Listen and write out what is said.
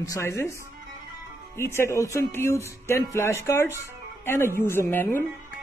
Sizes. Each set also includes 10 flashcards and a user manual.